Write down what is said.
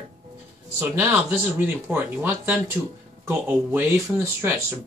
So now this is really important. You want them to go away from the stretch. Their